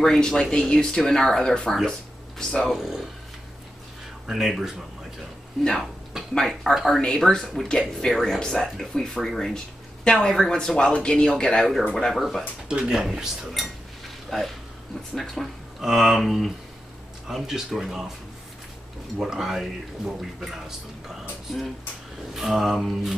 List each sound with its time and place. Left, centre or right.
0.0 s speech: centre
2.7 s speech: centre
4.3 s speech: centre
6.3 s speech: centre
12.1 s speech: centre
12.6 s speech: centre
14.3 s speech: centre
15.8 s speech: centre
19.1 s speech: centre